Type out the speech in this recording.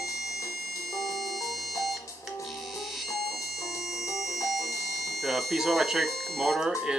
The piezoelectric motor